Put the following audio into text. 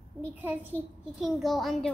Because he can go under.